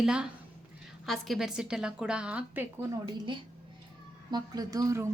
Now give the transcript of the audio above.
ಇಲ್ಲ, ಹಾಸಿಗೆ ಬೆಡ್ಶೀಟೆಲ್ಲ ಕೂಡ ಹಾಕಬೇಕು. ನೋಡಿ, ಇಲ್ಲಿ ಮಕ್ಕಳದ್ದು ರೂಮ್.